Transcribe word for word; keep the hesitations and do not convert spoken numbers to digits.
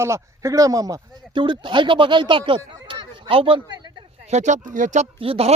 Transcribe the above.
मला इकडे मामा, तेवढी आहे का बघाय ताकद. अहो पण ह्याच्यात ह्याच्यात हे धरा.